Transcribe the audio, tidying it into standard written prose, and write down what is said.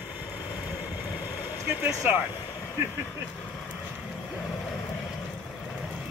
Let's get this side.